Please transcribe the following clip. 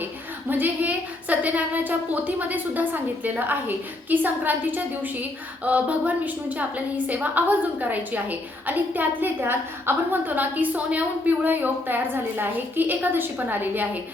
म्हणजे हे सत्यनारायणाच्या पोथीमध्ये सुद्धा सांगितलेलं आहे की संक्रांतीच्या दिवशी भगवान विष्णूंची आपल्याला ही सेवा आवर्जून करायची आहे. आणि त्यातले त्यात आपण म्हणतो ना की सोन्याहून पिवळा योग तयार झालेला आहे की एकादशी पण आलेली आहे.